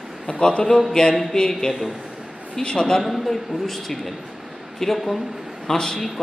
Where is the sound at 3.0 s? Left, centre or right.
Centre.